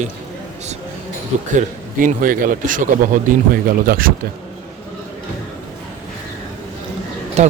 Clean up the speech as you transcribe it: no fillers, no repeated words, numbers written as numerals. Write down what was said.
দুঃখের দিন হয়ে গেল, একটি শোকাবহ দিন হয়ে গেল জাকসুতে। তার।